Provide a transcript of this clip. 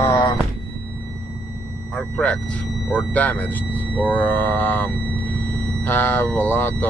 are cracked or damaged or have a lot